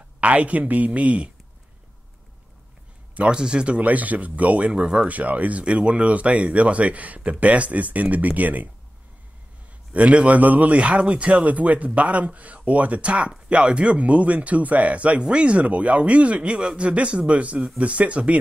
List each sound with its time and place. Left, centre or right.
0.2 s speech: right
3.2 s speech: centre; by 8.6 s right
9.9 s speech: right